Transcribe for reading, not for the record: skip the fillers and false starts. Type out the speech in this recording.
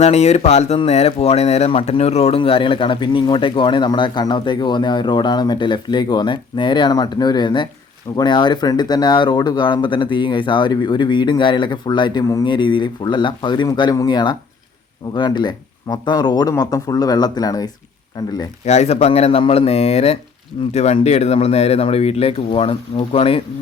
എന്നാണ് ഈ ഒരു പാലത്ത് നിന്ന് നേരെ പോവുകയാണെങ്കിൽ നേരെ മട്ടന്നൂർ റോഡും കാര്യങ്ങളൊക്കെ കാണാം. പിന്നെ ഇങ്ങോട്ടേക്ക് പോവുകയാണെങ്കിൽ നമ്മുടെ കണ്ണവത്തേക്ക് പോകുന്ന ആ ഒരു റോഡാണ് മറ്റേ ലെഫ്റ്റിലേക്ക് പോകുന്നത്. നേരെയാണ് മട്ടന്നൂർ വരുന്നത്. നോക്കുവാണെങ്കിൽ ആ ഒരു ഫ്രണ്ടിൽ തന്നെ ആ റോഡ് കാണുമ്പോൾ തന്നെ തീയും കൈസ്. ആ ഒരു വീടും കാര്യങ്ങളൊക്കെ ഫുള്ളായിട്ട് മുങ്ങിയ രീതിയിൽ, ഫുള്ളല്ല പകുതി മുക്കാലും മുങ്ങിയാണ്. നമുക്ക് കണ്ടില്ലേ, മൊത്തം റോഡ് മൊത്തം ഫുള്ള് വെള്ളത്തിലാണ് ഗൈസ്, കണ്ടില്ലേ ഗൈസ്. അപ്പോൾ അങ്ങനെ നമ്മൾ നേരെ എന്നിട്ട് വണ്ടി എടുത്ത് നമ്മൾ നേരെ നമ്മുടെ വീട്ടിലേക്ക് പോവാണ്. നോക്കുവാണെങ്കിൽ.